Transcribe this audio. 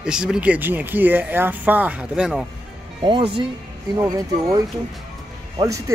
Esses brinquedinhos aqui é a farra, tá vendo? Ó, 11,98. Olha esse